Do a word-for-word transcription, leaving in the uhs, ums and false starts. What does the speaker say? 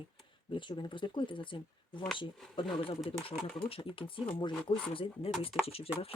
Бо якщо ви не прослідкуєте за цим, ваші одна лоза буде довша, одна коротша, і в кінці вам може якоїсь лози не вистачить, щоб завершити.